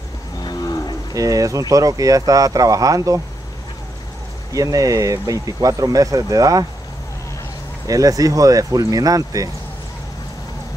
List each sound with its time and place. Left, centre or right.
0.4 s cattle: left
1.1 s speech: right
4.5 s speech: right
7.8 s speech: right